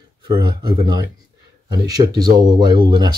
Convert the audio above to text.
for overnight, and it should dissolve away all the